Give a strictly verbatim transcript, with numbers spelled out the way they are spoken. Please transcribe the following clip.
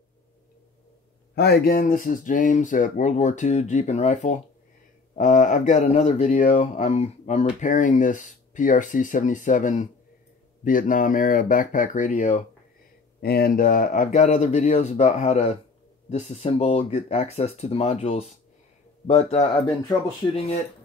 Hi again, this is James at World War Two Jeep and Rifle. Uh, I've got another video. I'm, I'm repairing this P R C seventy-seven Vietnam era backpack radio, and uh, I've got other videos about how to disassemble, get access to the modules, but uh, I've been troubleshooting it.